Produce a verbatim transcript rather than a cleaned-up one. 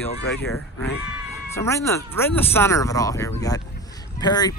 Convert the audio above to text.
Right here, right? So I'm right in the right in the center of it all here. We got Perry.